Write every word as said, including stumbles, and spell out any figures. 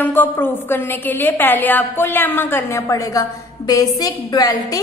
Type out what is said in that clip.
को प्रूफ करने के लिए पहले आपको लेमा करना पड़ेगा, बेसिक ड्युअलिटी।